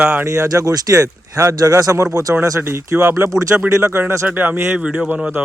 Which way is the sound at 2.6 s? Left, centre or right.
Right.